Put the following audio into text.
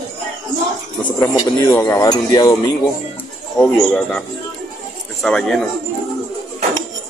Nosotros hemos venido a grabar un día domingo, obvio, ¿verdad? Estaba lleno.